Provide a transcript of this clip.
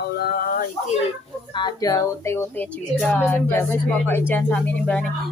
Allah, iki ada OT-OT juga, ada wis pokoke jan sami mbane.